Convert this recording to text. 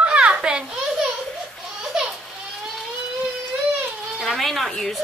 What happened? And I may not use